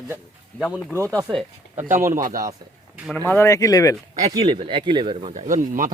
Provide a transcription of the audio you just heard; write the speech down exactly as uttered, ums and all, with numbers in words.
যেমন গ্রোথ আছে তার তেমন মাজা আছে, মানে মাজার একই লেভেল, একই লেভেল, একই লেভেল মাজা। এবার মাথা।